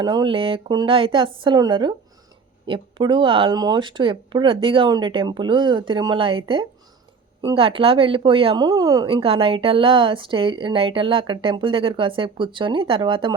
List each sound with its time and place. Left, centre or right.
0.0 s speech: centre